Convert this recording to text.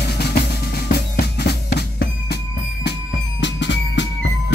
(no speech)